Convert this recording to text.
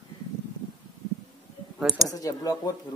तसंच या ब्लॉकवर फिरून.